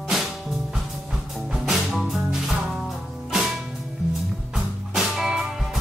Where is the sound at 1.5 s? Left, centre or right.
Centre.